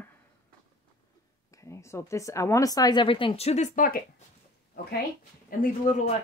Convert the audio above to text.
Okay, so this, I want to size everything to this bucket, okay? And leave a little